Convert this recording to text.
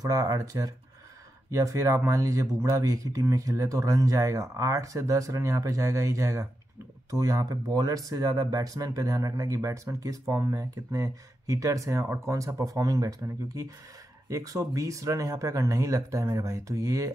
Archer या फिर आप मान लीजिए बुमराह भी एक ही टीम में खेल रहे हैं तो रन जाएगा, 8 से 10 रन यहाँ पे जाएगा ही जाएगा। तो यहाँ पे बॉलर्स से ज़्यादा बैट्समैन पे ध्यान रखना कि बैट्समैन किस फॉर्म में है, कितने हिटर्स हैं और कौन सा परफॉर्मिंग बैट्समैन है, क्योंकि 120 रन यहाँ पे अगर नहीं लगता है मेरे भाई तो ये।